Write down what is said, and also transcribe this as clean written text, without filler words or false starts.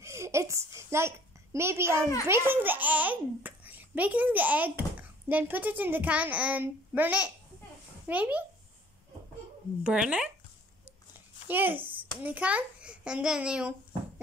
It's like maybe I'm breaking the egg, then put it in the can and burn it. Maybe? Burn it? Yes, in the can, and then you.